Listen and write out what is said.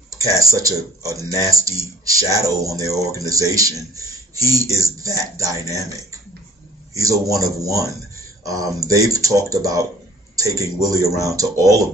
Cast such a nasty shadow on their organization. He is that dynamic. He's a one of one. They've talked about taking Willie around to all of